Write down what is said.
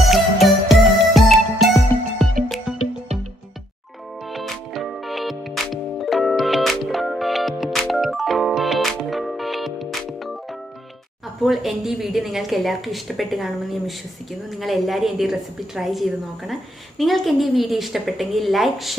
അപ്പോൾ എന്റെ ഈ വീഡിയോ നിങ്ങൾക്ക് എല്ലാവർക്കും ഇഷ്ടപ്പെട്ട് കാണുമെന്ന് ഞാൻ വിശ്വസിക്കുന്നു. നിങ്ങളെല്ലാവരും എന്റെ ഈ റെസിപ്പി ട്രൈ ചെയ്ത് നോക്കണം. നിങ്ങൾക്ക് എന്റെ ഈ വീഡിയോ ഇഷ്ടപ്പെട്ടെങ്കിൽ ലൈക്ക്,